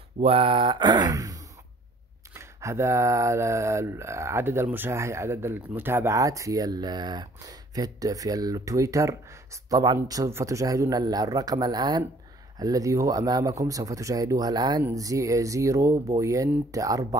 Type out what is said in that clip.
و هذا عدد المتابعات في التويتر. طبعا سوف تشاهدون الرقم الآن الذي هو أمامكم، سوف تشاهدوها الآن 0.4.